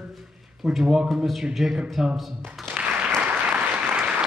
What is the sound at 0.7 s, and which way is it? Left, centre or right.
Speech, centre.